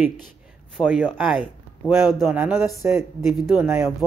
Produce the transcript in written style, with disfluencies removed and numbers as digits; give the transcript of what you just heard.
For your eye. Well done. Another said, Davido na your.